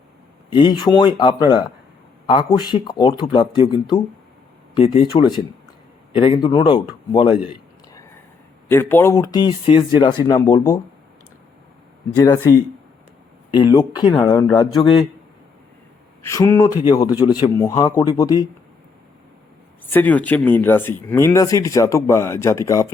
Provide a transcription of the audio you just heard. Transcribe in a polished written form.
এই সময় আপনারা আকস্মিক অর্থপ্রাপ্তিও কিন্তু পেতে চলেছেন, এটা কিন্তু নো ডাউট বলা যায়। এর পরবর্তী শেষ যে রাশির নাম বলবো, যে রাশি এই লক্ষ্মীনারায়ণ রাজযোগে শূন্য থেকে হতে চলেছে মহাকোটিপতি, সেটি হচ্ছে মীন রাশি। মীন রাশির জাতক বা জাতিকা।